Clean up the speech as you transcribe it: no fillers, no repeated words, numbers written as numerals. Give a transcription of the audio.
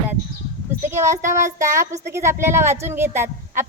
पुस्तके वाचता वाचता पुस्तकेच आपल्याला वाचून घेतात.